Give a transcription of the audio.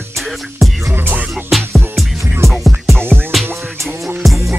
Y'all know how this shit go. You know. All eyes on.